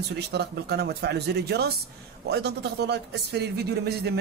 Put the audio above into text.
تنسوا الاشتراك بالقناة وتفعلوا زر الجرس، وأيضا تضغطوا لايك أسفل الفيديو لمزيد من.